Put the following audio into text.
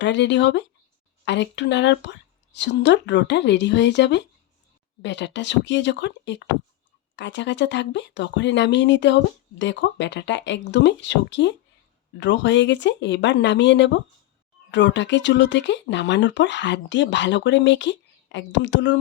Ready হবে। আর একটু নাড়ার পর সুন্দর ডোটা রেডি হয়ে যাবে। ব্যাটারটা শুকিয়ে যখন একটু কাঁচা কাঁচা থাকবে তখনই নামিয়ে নিতে হবে। দেখো ব্যাটারটা একদমই শুকিয়ে ড্র হয়ে গেছে। এবার নামিয়ে নেব। ডোটাকে চুলো থেকে নামানোর পর হাত দিয়ে ভালো করে মেখে একদম তুলোর।